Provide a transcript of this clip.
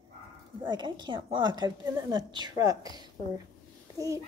Like, I can't walk. I've been in a truck for 8